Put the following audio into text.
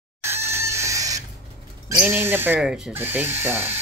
Weaning the birds is a big job.